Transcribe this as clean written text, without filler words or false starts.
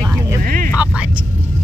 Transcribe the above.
पापा जी।